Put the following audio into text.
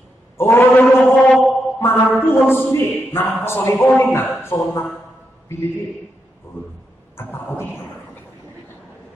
Olo do ho manampuhon sude na mangkosoi ho ninna, songon na pilih. Apa otik.